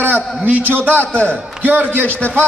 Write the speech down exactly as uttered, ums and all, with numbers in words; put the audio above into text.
Niciodată Gheorghe Ștefan.